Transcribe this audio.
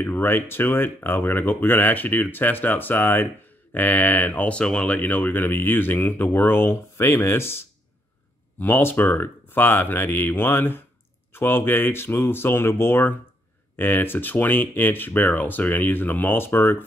Right to it. We're gonna actually do the test outside, and also want to let you know we're going to be using the world famous Mossberg 590A1 12 gauge smooth cylinder bore, and it's a 20-inch barrel. So we're going to use the Mossberg.